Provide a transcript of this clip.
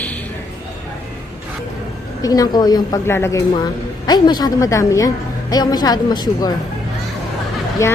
Tingnan ko yung paglalagay mo ah. Ay, masyado madami yan. Ayaw masyado ma-sugar. Yan.